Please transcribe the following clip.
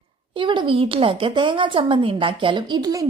ഇവിടെ വീട്ടിലൊക്കെ തേങ്ങാ ചമ്മന്തി ഉണ്ടാക്കിയാലും ഇഡ്ഡലിയും.